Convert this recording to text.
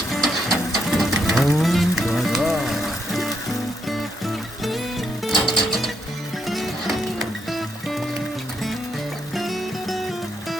어우, 좋아, 좋아.